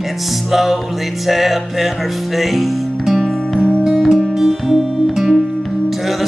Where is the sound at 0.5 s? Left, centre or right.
Centre.